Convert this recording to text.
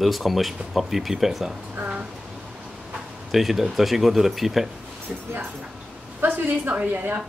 Those commercial puppy pee pads ah. Then does she go to the pee pad? Yeah. First few days not really, then.